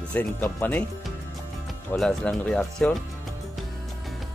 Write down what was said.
Zen Company. Wala silang reaction.